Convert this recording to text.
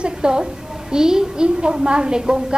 Sector y informarle con